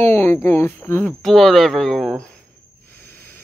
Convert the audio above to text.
Oh my gosh, there's blood everywhere.